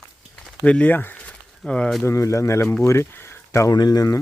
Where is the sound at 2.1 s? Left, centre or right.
Left.